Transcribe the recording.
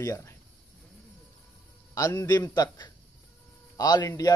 है। अंतिम तक ऑल इंडिया।